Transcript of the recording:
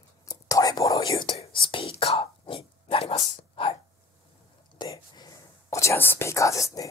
トレボロ U というスピーカーになります。はい。で、こちらのスピーカーですね。